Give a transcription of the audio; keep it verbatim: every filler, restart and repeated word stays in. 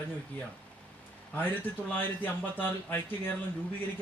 വയ്ക്കുകയാണ്. ആയിരത്തി തൊള്ളായിരത്തി അമ്പത്തി ആറിൽ ഐക്യ കേരളം രൂപീകരിക്ക.